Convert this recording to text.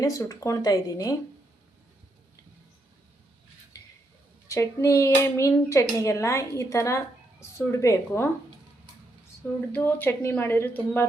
ಸುಟ್ಕೊಳ್ತಾ ಇದ್ದೀನಿ. ಚಟ್ನಿಗೆ, ಮೀನು ಚಟ್ನಿಗೆಲ್ಲ ಈ ಥರ ಸುಡಬೇಕು. ಸುಡಿದು ಚಟ್ನಿ ಮಾಡಿದರೆ ತುಂಬ.